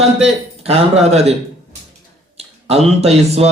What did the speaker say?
అంతే కానరాదు అది. అంత.